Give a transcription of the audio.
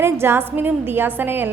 ജാസ്മിനും ദിയാസനയും.